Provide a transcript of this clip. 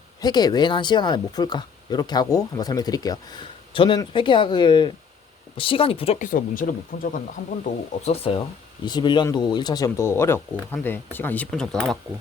회계 왜 난 시간 안에 못 풀까? 이렇게 하고 한번 설명드릴게요. 저는 회계학을 시간이 부족해서 문제를 못 푼 적은 한 번도 없었어요. 21년도 1차 시험도 어렵고 한데 시간 20분 정도 남았고.